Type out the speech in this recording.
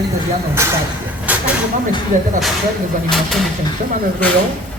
Też jadą w takcie. Także mamy chwilę teraz przerwy, zanim maszyny się przemanewrują.